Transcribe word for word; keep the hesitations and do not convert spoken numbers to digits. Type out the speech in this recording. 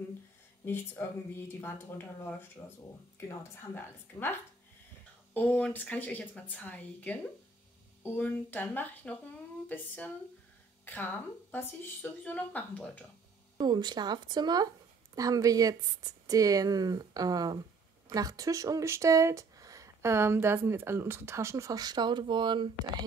Nichts irgendwie die Wand runterläuft oder so. Genau, das haben wir alles gemacht. Und das kann ich euch jetzt mal zeigen. Und dann mache ich noch ein bisschen Kram, was ich sowieso noch machen wollte. So, im Schlafzimmer haben wir jetzt den äh, Nachttisch umgestellt. Ähm, da sind jetzt alle unsere Taschen verstaut worden. Da